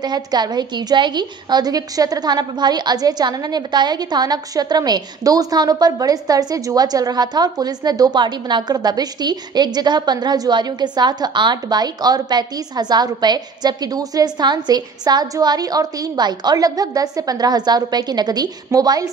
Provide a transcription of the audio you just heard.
तहत कार्रवाई की जाएगी। औद्योगिक क्षेत्र थाना प्रभारी अजय चानना ने बताया कि थाना क्षेत्र में दो स्थानों पर बड़े स्तर से जुआ चल रहा था और पुलिस ने दो पार्टी बनाकर दबिश दी। एक जगह 15 जुआरियों के साथ 8 बाइक और 35,000 रुपए, जबकि दूसरे स्थान से 7 जुआरी और 3 बाइक और लगभग 10 से 15,000 रुपए की नकदी, मोबाइल।